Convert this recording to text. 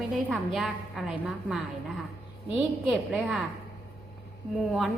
ไม่ได้ทำยากอะไรมากมายนะคะ นี้เก็บเลยค่ะ ม้วน